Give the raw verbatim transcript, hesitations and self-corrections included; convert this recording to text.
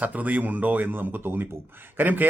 ശത്രുതയുമുണ്ടോ എന്ന് നമുക്ക് തോന്നിപ്പോകും. കാര്യം.